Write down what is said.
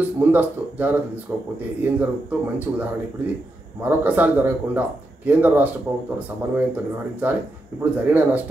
ముందస్తు జాగ్రత్తలు తీసుకోకపోతే ఏం జరుగుతుందో మంచి ఉదాహరణ ఇప్పుడు ఇది. మరొకసారి జరగకుండా కేంద్ర రాష్ట్ర ప్రభుత్వాలు సమన్వయంతో వ్యవహరించాలి. ఇప్పుడు జరిగిన నష్టం.